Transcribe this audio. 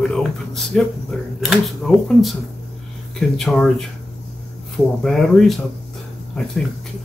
It opens. Yep, there it goes. It opens and can charge 4 batteries. I think.